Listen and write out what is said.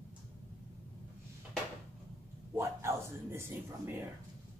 What else is missing from here?